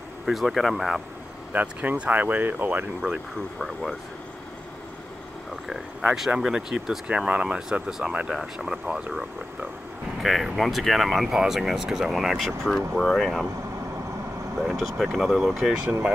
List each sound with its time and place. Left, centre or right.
0.2 s speech: centre
1.5 s speech: right
3.0 s speech: centre
6.3 s speech: centre
10.2 s speech: centre
14.6 s speech: centre